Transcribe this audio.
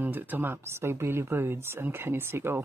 To Maps by Billy Birds and Kenny Segal.